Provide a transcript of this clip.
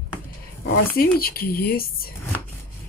А семечки есть.